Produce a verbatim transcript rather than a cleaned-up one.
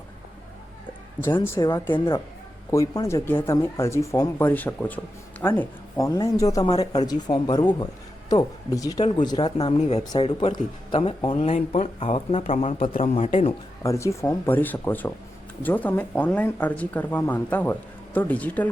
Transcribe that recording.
જનસેવા કેન્દ્ર કોઈપણ જગ્યાએ તમે અરજી ફોર્મ ભરી શકો છો. અને ઓનલાઈન જો તમારે અરજી ફોર્મ ભરવું હોય તો ડિજિટલ ગુજરાત નામની વેબસાઇટ ઉપરથી તમે ઓનલાઈન પણ આવકના પ્રમાણપત્ર માટેનું અરજી ફોર્મ ભરી શકો છો. જો તમે ઓનલાઈન અરજી કરવા માંગતા હોય તો ડિજિટલ.